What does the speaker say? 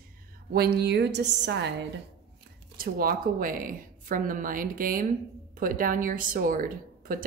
When you decide to walk away from the mind game, put down your sword, put